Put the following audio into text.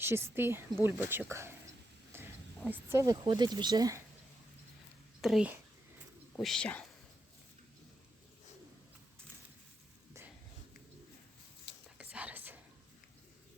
Шести бульбочок. Ось це виходить вже три куща. Так, зараз.